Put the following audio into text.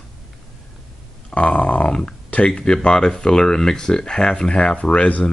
Take the body filler and mix it half and half resin.